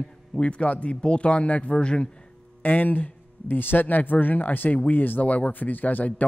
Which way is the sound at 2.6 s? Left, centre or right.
Left.